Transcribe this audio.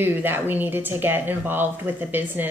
That we needed to get involved with the business.